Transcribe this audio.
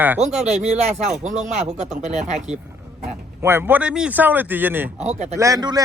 ผมก็ได้มีเวลาเช้าผมลงมาผมก็ต้องไปแลถ่ายคลิปนะ ห่วยบ่ได้มีเศร้าเลยติเดี๋ยวนี้ เอากะตะ แลนดูแล